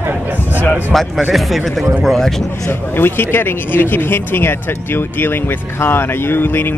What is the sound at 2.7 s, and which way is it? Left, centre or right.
Speech, left.